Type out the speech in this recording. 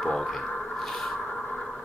不 OK。